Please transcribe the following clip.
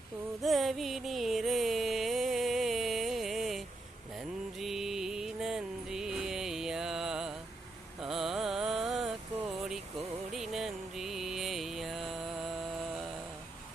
உதவி நீரே. நன்றி நன்றி ஐயா, கோடி கோடி நன்றி ஐயா.